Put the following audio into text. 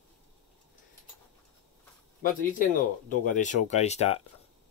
まず以前の動画で紹介した。